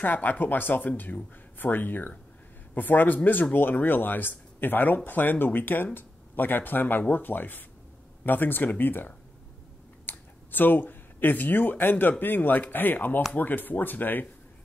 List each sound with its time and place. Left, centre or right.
0.0 s speech: left